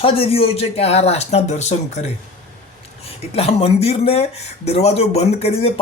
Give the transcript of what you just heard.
જ એવી હોય છે કે આ રાસના દર્શન કરે. એટલે આ મંદિરને દરવાજો બંધ કરીને.